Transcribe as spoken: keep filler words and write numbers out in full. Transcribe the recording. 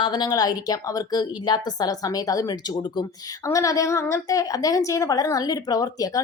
സാധനങ്ങളായിരിക്കാം അവർക്ക് ഇല്ലാത്ത സ്ഥല സമയത്ത് അത് മേടിച്ച് കൊടുക്കും. അങ്ങനെ അദ്ദേഹം അങ്ങനത്തെ അദ്ദേഹം ചെയ്യുന്ന വളരെ നല്ലൊരു പ്രവൃത്തിയാണ്. കാരണം.